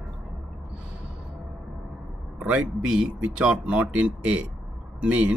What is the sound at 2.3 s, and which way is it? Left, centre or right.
A man's voice, right.